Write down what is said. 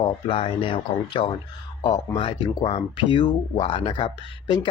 อบลายแนวของจรออกมาถึงความพลิ้วหวานนะครับเป็น